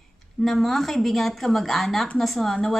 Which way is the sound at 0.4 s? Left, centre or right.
Centre.